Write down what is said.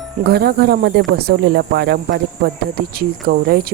घराघरामध्ये बसवलेल्या पारंपरिक पद्धतीची गौराईची.